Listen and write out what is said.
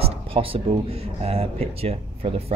Possible picture for the front.